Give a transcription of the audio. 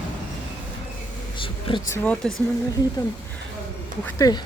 Щоб працювати з монолітом. Ух ти!